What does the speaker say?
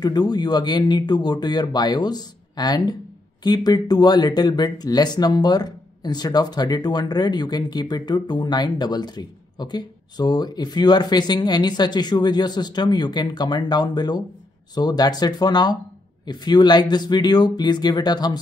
To do, you again need to go to your BIOS and keep it to a little bit less number. Instead of 3200, you can keep it to 2933. Okay, so if you are facing any such issue with your system, you can comment down below. So that's it for now. If you like this video, please give it a thumbs